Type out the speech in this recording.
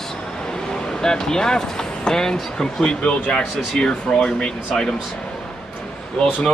At the aft, and complete bilge access here for all your maintenance items. You'll also